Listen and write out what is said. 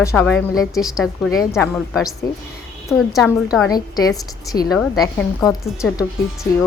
সবাই মিলে চেষ্টা করে জামরুল পারছি। তো জামরুলটা অনেক টেস্ট ছিল। দেখেন কত ছোট পিচি।